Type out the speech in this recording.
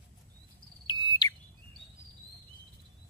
(no speech)